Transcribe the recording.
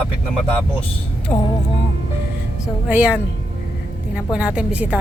Malapit na matapos. Oo. So, ayan. Tingnan po natin, bisita.